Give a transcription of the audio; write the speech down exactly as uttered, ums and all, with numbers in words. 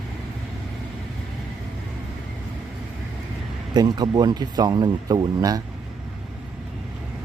เป็นขบวนที่สองหนึ่งศูนย์นะ